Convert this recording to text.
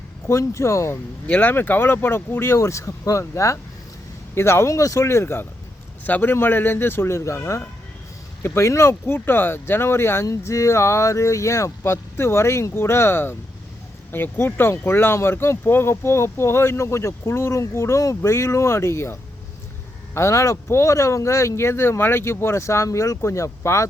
கொஞ்சம் எல்லாமே கவலைப்படக்கூடிய ஒரு சம்பவம் தான் இது. அவங்க சொல்லியிருக்காங்க, சபரிமலையிலேருந்தே சொல்லியிருக்காங்க. இப்போ இன்னும் கூட்டம் ஜனவரி 5, 6, ஏன் 10 வரையும் கூட அங்கே கூட்டம் கொள்ளாமல் இருக்கும். போக போக போக இன்னும் கொஞ்சம் குளிரும் கூடும், வெயிலும் அடிக்கும். அதனால் போகிறவங்க இங்கேருந்து மலைக்கு போகிற சாமிகள் கொஞ்சம் பார்த்து.